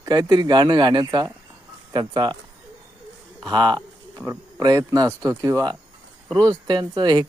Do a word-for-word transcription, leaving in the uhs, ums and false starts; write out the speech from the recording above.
काहीतरी गाणं गाण्याचा त्यांचा हा प्र- प्रयत्न असतो किंवा रोज त्यांचं हे.